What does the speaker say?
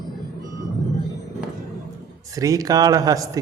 Srikalahasti.